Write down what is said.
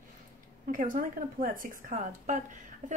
Okay, I was only going to pull out 6 cards, but I feel